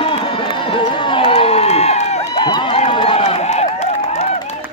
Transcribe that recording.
واہ نوجوانا۔